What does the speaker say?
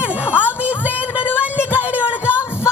അഭിസേവിന് ഒരു വലിയ കൈയടി കൊടുക്കാം.